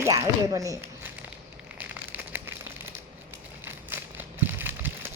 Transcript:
อย่างเหลือเกินวันนี้